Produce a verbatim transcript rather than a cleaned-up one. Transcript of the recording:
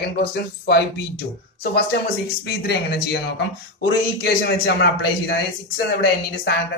Question five P two. So first നമ്മൾ six P three എങ്ങനെ ചെയ്യാൻ നോക്കാം. ഒരു ഇക്വേഷൻ വെച്ച് നമ്മൾ അപ്ലൈ ചെയ്താൽ, അതായത് സിക്സ് എന്ന ഇവിടെ എന്നിന്റെ സ്ഥാനത്ത്.